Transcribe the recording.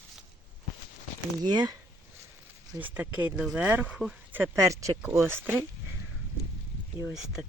Є ось такий доверху. Це перчик острий. І ось такий.